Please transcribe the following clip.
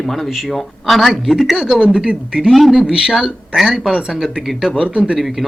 விஷயம். ஆனா எதுக்காக வந்துட்டு திடீர்னு விஷால் தயாரிப்பாளர் சங்கத்துக்கிட்ட வருத்தம் தெரிவிக்கணும்?